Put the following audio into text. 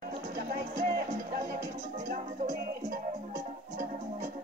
That I say that the beach belong to we.